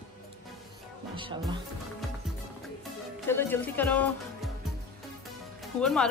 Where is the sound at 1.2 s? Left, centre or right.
Centre.